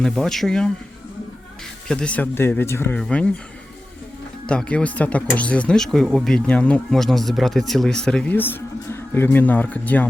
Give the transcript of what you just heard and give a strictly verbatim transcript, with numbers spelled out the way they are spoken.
Не бачу я. п'ятдесят дев'ять гривень. Так, і ось ця також зі знижкою обідня. Ну, можна зібрати цілий сервіз. Люмінарк.